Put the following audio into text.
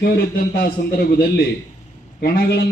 ಚಿಕ್ಕವರಿದ್ದಂತಹ ಸಂದರ್ಭದಲ್ಲಿ ಕಣಗಳನ್ನು.